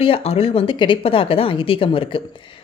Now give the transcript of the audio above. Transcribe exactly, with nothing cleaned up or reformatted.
அருள் வந்து கிடைப்பதாக தான் ஐதீகம் இருக்குது.